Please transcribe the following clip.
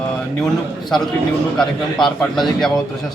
निवडणूक, सार्वत्रिक निवडणूक कार्यक्रम पार पाडला जाईल याबाबत प्रशासन.